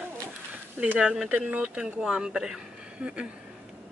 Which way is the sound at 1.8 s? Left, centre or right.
Centre.